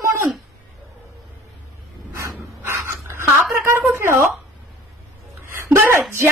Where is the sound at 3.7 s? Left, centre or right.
Right.